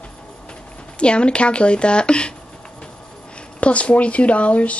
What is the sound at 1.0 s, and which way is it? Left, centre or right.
Speech, left.